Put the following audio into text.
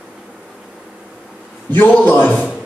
Your life.